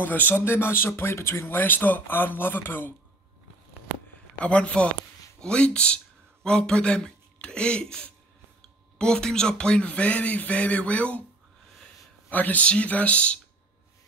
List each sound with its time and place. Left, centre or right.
0.0 s speech: left
4.4 s speech: centre
12.3 s speech: left